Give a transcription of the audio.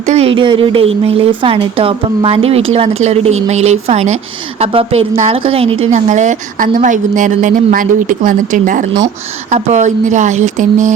ഇന്നത്തെ വീഡിയോ ഒരു day in my ലൈഫാണ് കേട്ടോ. അപ്പം ഉമ്മാന്റെ വീട്ടിൽ വന്നിട്ടുള്ള ഒരു day in my ലൈഫാണ്. അപ്പോൾ പെരുന്നാളൊക്കെ കഴിഞ്ഞിട്ട് ഞങ്ങൾ അന്ന് വൈകുന്നേരം തന്നെ ഉമ്മാന്റെ വീട്ടിലേക്ക് വന്നിട്ടുണ്ടായിരുന്നു. അപ്പോൾ ഇന്ന് രാവിലെ തന്നെ